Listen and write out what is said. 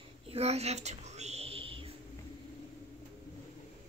You guys have to believe.